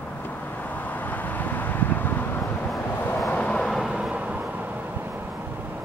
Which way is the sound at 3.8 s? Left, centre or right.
Centre.